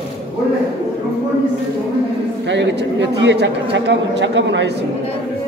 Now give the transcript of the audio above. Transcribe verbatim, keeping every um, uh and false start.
원래 자, 여기 저- 여기 뒤에 작가, 작가분, 작가분 와 있습니다.